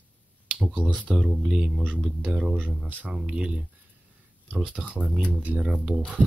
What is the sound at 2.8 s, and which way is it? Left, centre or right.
Speech, right.